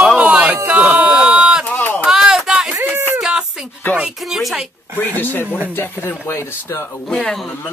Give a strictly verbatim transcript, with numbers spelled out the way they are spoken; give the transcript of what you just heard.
Oh my God! Oh, that is disgusting. Bree, can you take... Bree just said, what a decadent way to start a week Yeah. on a Monday.